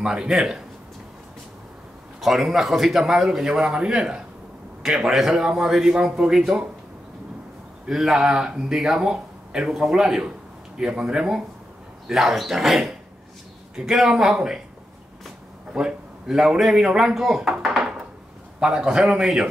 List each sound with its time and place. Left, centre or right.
0.0 s a man's voice: centre
2.1 s a man's voice: centre
7.8 s a man's voice: centre
8.3 s a man's voice: centre
15.7 s a man's voice: centre
18.6 s a man's voice: centre